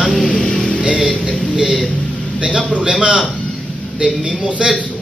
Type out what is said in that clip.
Tengan problemas del mismo sexo.